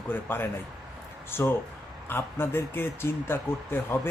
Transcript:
করে পারে নাই। সো আপনাদেরকে চিন্তা করতে হবে।